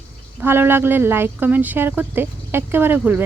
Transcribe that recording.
ভালো লাগলে like, comment, share করতে একেবারে ভুলবেন।